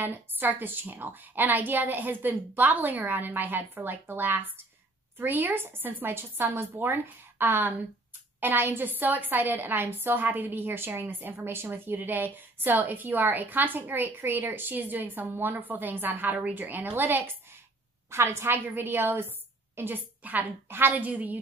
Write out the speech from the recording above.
Start this channel. An idea that has been bobbling around in my head for like the last 3 years since my son was born. And I am just so excited and I am so happy to be here sharing this information with you today. So if you are a content creator, she is doing some wonderful things on how to read your analytics, how to tag your videos, and just how to do the